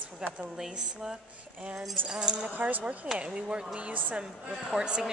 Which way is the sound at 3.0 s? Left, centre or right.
Centre.